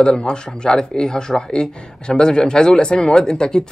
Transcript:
بدل ما هشرح مش عارف إيه هشرح إيه، عشان بس مش عايز أقول اسامي مواد انت أكيد.